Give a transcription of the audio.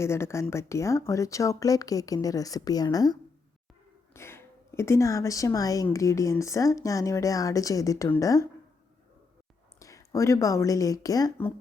ചെയ്തെടുക്കാൻ പറ്റിയ ഒരു ചോക്ലേറ്റ് കേക്കിന്റെ റെസിപ്പിയാണ്. ഇതിനാവശ്യമായ ഇൻഗ്രീഡിയൻസ് ഞാനിവിടെ ആഡ് ചെയ്തിട്ടുണ്ട്. ഒരു ബൗളിലേക്ക്